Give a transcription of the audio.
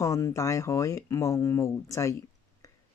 瀚大海望無際。